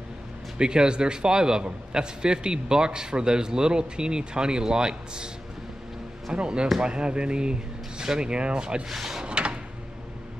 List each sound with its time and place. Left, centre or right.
0.6 s a man's voice: right
6.3 s a man's voice: right
8.8 s speech: centre
9.2 s a sound: right